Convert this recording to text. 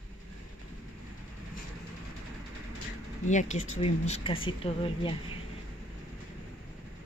Y aquí estuvimos casi todo el viaje.